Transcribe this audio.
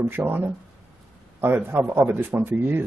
China. I've had this one for years.